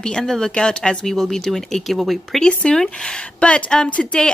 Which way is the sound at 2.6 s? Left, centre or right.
Left.